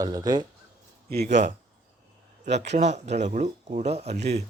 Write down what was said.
ಅಲ್ಲದೆ ಈಗ ರಕ್ಷಣಾ ದಳಗಳು ಕೂಡ ಅಲ್ಲಿ.